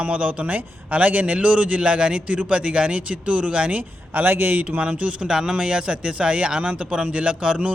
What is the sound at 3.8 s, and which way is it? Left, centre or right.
Speech, right.